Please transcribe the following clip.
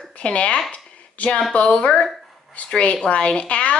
Connect, jump over, straight line out.